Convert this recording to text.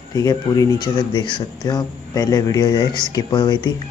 ठीक है, पूरी नीचे तक देख सकते हो आप। पहले वीडियो जो है स्किप हो गई थी।